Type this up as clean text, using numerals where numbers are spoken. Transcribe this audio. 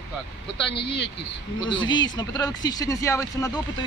Так, питання є якісь? Ну, звісно, Петро Олексійович сьогодні з'явиться на допиту.